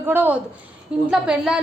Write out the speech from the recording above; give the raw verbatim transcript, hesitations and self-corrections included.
కూడా పోవద్దు. ఇంట్లో పెళ్ళాలు.